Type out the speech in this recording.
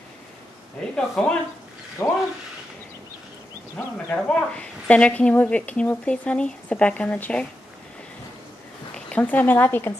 There you go. Go on. Go on. No, I gotta walk. Xander, can you move? Can you move, please, honey? Sit back on the chair. Okay, come sit on my lap. You can.